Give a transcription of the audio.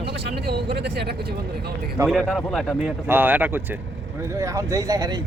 সামনে দিয়ে ও করে দেখছি অ্যাটাক করছে বন্ধুরে খাওয়ার লেগে। মহিলা একটা পোলা একটা মেয়ে একটা। হ্যাঁ, এটা করছে। এখন যেই যায় হারে।